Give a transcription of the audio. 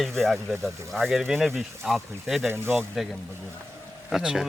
আসবে আসবে দাদু, আগের বিনে 20 আপ হয়েছে। এই দেখেন রক দেখেন গরু। আচ্ছা।